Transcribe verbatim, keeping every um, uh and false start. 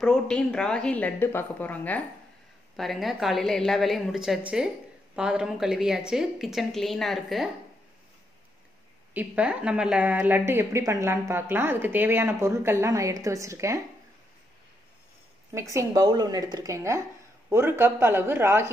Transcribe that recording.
Protein ragi laddu பார்க்க போகிறோங்க. பாருங்கள், காலையில் எல்லா வேலையும் முடிச்சாச்சு, பாத்திரமும் கழுவியாச்சு, கிச்சன் க்ளீனாக இருக்குது. இப்போ நம்ம ல லட்டு எப்படி பண்ணலான்னு பார்க்கலாம். அதுக்கு தேவையான பொருட்கள்லாம் நான் எடுத்து வச்சுருக்கேன். மிக்சிங் பவுல் ஒன்று எடுத்திருக்கேங்க. ஒரு கப் அளவு ராகி.